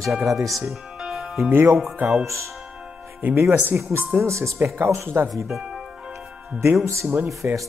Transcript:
E agradecer. Em meio ao caos, em meio às circunstâncias, percalços da vida, Deus se manifesta.